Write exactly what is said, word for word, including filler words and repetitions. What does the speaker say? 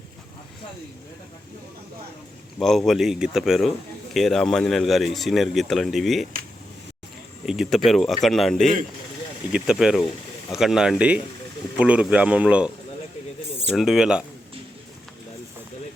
బాహుబలి గిత్త పేరు. కె రామాంజనేయులు గారి సీనియర్ గిత్తలండి ఇవి. ఈ గిత్త పేరు అఖండ అండి. ఈ గిత్త పేరు అఖండ అండి. ఉప్పులూరు గ్రామంలో రెండు వేల.